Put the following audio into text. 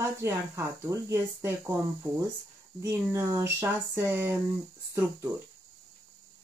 Patriarhatul este compus din 6 structuri.